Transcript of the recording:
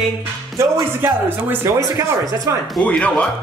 Don't waste the calories. Don't waste the calories. That's fine. Ooh, you know what?